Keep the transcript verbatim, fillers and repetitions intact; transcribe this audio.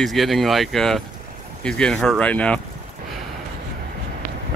He's getting like, uh, he's getting hurt right now.